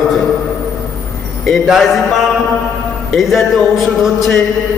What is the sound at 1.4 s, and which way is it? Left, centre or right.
A man's voice, centre.